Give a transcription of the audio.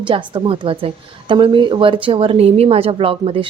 जास्त महत्त्वाचं आहे. त्यामुळे मी वरच्या वर नेहमी माझ्या ब्लॉगमध्ये.